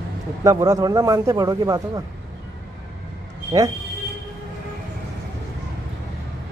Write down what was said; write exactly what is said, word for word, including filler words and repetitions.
इतना बुरा थोड़ा ना मानते बड़ों की बातों का है।